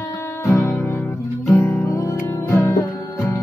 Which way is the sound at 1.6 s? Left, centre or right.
Left.